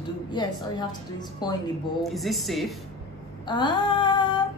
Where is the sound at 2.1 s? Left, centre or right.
Centre.